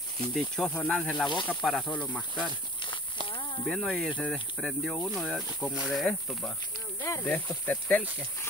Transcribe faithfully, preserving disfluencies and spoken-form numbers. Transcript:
Dichoso Nance en la boca para solo mascar. Ah. Vino y se desprendió uno de, como de estos, va. De estos tetelques.